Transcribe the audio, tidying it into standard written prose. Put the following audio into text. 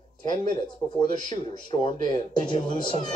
10 minutes before the shooter stormed in. Did you lose some?